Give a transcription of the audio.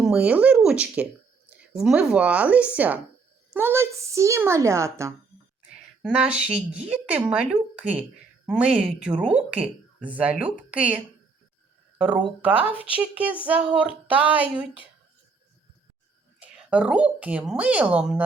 Мили ручки? Вмивалися? Молодці, малята! Наші діти малюки миють руки залюбки. Рукавчики загортають, руки милом.